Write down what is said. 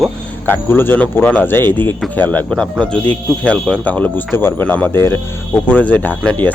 কাঠগুলো যেন পোড়া না যায় এদিকে একটু খেয়াল রাখবেন। আপনারা যদি একটু খেয়াল করেন তাহলে বুঝতে পারবেন আমাদের উপরে যে ঢাকনাটি আছে।